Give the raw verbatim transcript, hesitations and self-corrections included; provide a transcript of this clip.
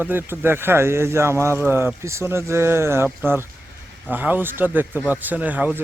আপনাদের একটু দেখাই, এই যে আমার পিছনে যে আপনার হাউসটা দেখতে পাচ্ছেন, এই হাউসে।